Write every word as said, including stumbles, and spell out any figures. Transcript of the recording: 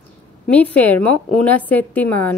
Mi fermo una settimana.